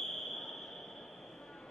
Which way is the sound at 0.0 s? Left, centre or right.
Centre.